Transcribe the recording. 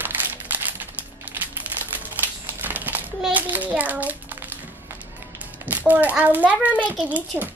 Maybe I'll never make a YouTube.